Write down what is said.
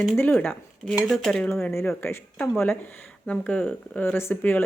എന്തിലും ഇടാം, ഏത് കറികൾ വേണേലും ഒക്കെ ഇഷ്ടം പോലെ നമുക്ക് റെസിപ്പികൾ.